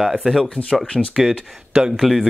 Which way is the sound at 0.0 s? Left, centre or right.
Centre.